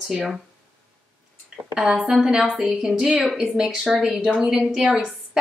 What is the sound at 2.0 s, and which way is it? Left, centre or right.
A woman's voice, centre.